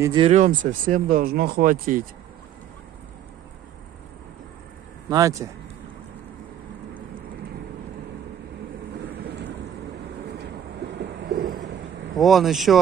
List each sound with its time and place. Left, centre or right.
0.0 s speech: centre
5.1 s speech: centre
11.0 s a sound: right
12.2 s speech: centre